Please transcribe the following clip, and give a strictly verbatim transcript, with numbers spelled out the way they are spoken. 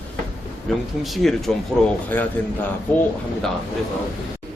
명품 시계를 좀 보러 가야 된다고 합니다. 그래서.